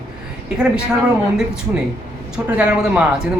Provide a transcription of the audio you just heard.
এখানে বিশাল বড় মন্দির কিছু নেই, ছোট্ট জায়গার মধ্যে মা আছে। কিন্তু।